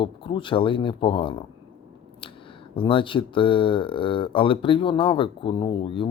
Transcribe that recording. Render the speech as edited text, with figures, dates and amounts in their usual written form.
Б круче, але й непогано. Значить, але при його навику, ну, йому.